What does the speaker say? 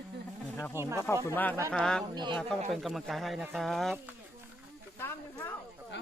นะครับผมก็ขอบคุณมากนะครับนะครับเข้ามาเป็นกำลังใจให้นะครับ ตามอยู่เข้า